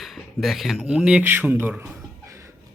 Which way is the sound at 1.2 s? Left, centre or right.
Right.